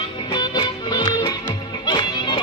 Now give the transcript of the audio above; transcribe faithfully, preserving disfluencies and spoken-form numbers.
(no speech)